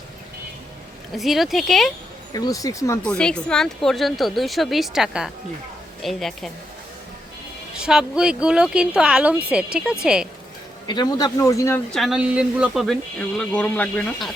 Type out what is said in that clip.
0 থেকে এগুলো 6 মান্থ পর্যন্ত। 6 মান্থ পর্যন্ত 220 টাকা। এই দেখেন, সবগুলো কিন্তু আলম সেট, ঠিক আছে? এটার মধ্যে আপনি অরিজিনাল চায়না লিলেনগুলো পাবেন, এগুলো গরম লাগবে না।